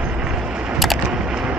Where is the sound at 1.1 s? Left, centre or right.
Centre.